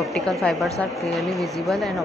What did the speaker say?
Optical fibers are clearly visible and.